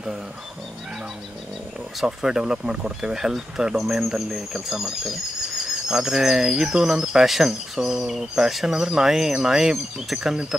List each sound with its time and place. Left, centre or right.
2.0 s speech: centre
3.7 s speech: centre